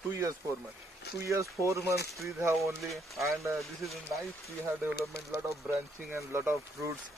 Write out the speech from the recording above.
2 years 4 months. 2 years 4 months trees have only, and this is a nice tree have development, lot of branching and lot of fruits.